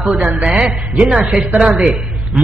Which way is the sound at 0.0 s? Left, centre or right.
Centre.